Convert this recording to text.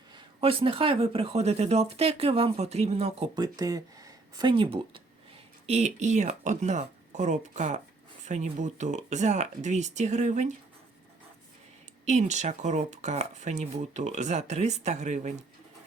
Ось нехай ви приходите до аптеки, вам потрібно купити фенібут. І є одна коробка фенібуту за 200 гривень, інша коробка фенібуту за 300 гривень.